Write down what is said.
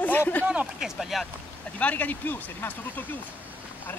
Oh, no, no, perché è sbagliato? La divarica di più, sei rimasto tutto chiuso.